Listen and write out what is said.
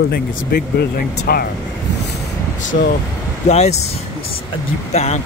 Building, it's a big building tower. So guys, it's at the bank.